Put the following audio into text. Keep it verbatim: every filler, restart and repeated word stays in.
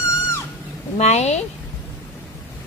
เห็นไหม